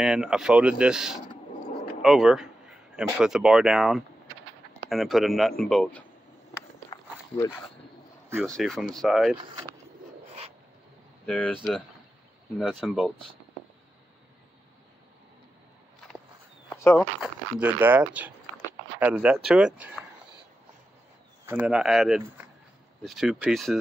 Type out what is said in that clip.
And I folded this over and put the bar down and then put a nut and bolt, which you'll see from the side. There's the nuts and bolts. So did that, added that to it, and then I added these two pieces.